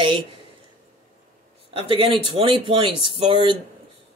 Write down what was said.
After getting 20 points for